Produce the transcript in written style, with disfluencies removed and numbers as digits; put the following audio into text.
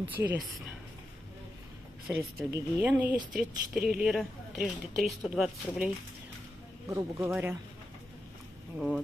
Интересно. Средства гигиены есть 34 лира, трижды 3, 120 рублей, грубо говоря. Вот.